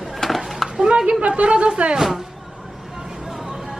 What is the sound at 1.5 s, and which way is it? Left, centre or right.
Speech, right.